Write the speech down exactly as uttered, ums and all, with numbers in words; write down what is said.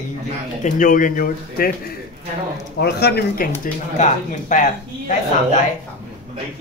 เก่งอยู่เก่งอยู่เจ๊ ออราเคิลนี่มันเก่งจริง กะหมื่นแปดได้สามได้